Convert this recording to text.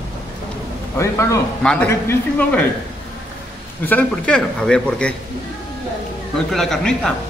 Oye, Pablo. Mande. Está riquísimo, güey. ¿Y sabes por qué? A ver, ¿por qué? Porque la carnita.